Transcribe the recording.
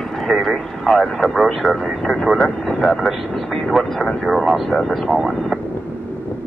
Heavy, ILS approach runway 22 left, establish speed 170 knots at this moment.